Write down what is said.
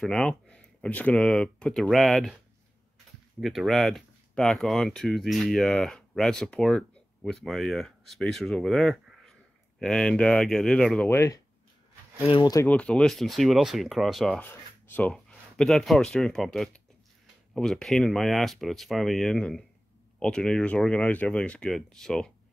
For now, I'm just going to put the rad, get the rad back onto the rad support with my spacers over there, and get it out of the way. And then we'll take a look at the list and see what else I can cross off. So, but that power steering pump, that was a pain in my ass, but it's finally in, and alternator's organized, everything's good. So.